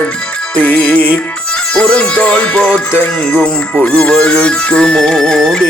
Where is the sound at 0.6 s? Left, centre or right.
Left.